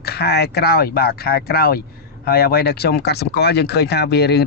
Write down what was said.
ខែក្រោយបាទខែក្រោយហើយអ្វីដែលខ្ញុំកត់សម្គាល់យើងឃើញថាវារៀង។